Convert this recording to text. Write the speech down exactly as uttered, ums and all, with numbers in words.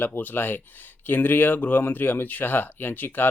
पोहोचला आहे. केंद्रीय गृहमंत्री अमित शहा यांची काल.